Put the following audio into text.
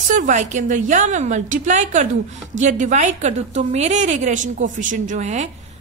और y के अंदर या मैं मल्टीप्लाई कर दूं या डिवाइड कर दूं तो मेरे रिग्रेशन कोफिशिएंट जो है।